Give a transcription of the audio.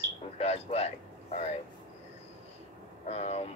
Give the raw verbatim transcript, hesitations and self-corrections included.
The sky's black. All right. Um.